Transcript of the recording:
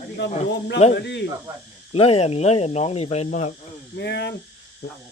ลำโดมลำอะไร เลยอันน้องนี่ไปบ่ครับ แม่น